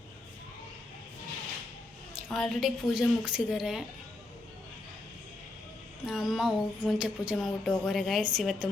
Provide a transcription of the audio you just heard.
Already ಪೂಜೆ ಮುಗಿಸಿದ್ದಾರೆ. ಅಮ್ಮ ಹೋಗಿ ಮುಂಚೆ ಪೂಜೆ ಮಾಡ್ಬಿಟ್ಟು ಹೋಗೋರೆ ಗೈಸ್ ಇವತ್ತು.